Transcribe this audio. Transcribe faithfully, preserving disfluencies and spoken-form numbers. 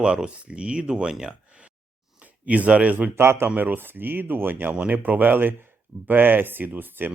Розслідування, і за результатами розслідування вони провели бесіду з цими.